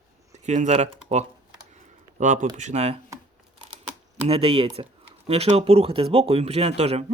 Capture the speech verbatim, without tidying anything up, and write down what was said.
Такий він зараз. О! Лапою починає. Не дається. Ну, якщо його порухати збоку, він починає теж.